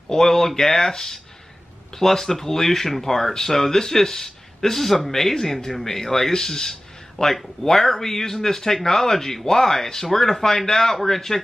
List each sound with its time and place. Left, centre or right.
0.1 s speech: centre